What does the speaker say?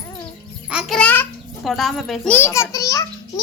பாக்குற? தொடாம பேசுங்க. நீ கத்துறியா?